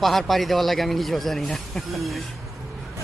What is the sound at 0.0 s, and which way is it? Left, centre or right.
Speech, centre.